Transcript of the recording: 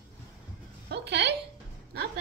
Okay, not bad.